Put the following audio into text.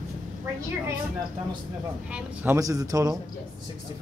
Right here, Ham. How much is the total? Yes.